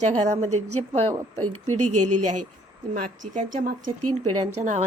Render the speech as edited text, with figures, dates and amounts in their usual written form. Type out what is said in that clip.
घरामध्ये जे पिढी गेलेली आहे मागची, त्यांच्या मागच्या तीन पिढ्यांच्या नावाने.